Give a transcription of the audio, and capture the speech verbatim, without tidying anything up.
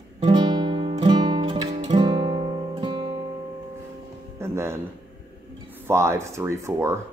And then five, three, four.